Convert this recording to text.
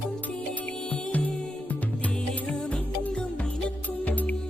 தேன் தேகமெங்கும் இனிக்கும்.